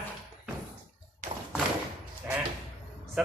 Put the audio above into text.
นะฮะ